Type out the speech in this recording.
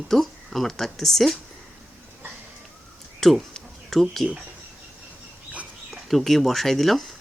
কিন্তু আমার থাকতেছে 2 Q, 2 Q বসাই দিলাম।